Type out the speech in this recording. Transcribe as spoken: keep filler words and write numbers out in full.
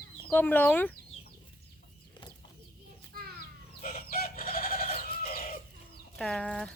ก้มลง กะ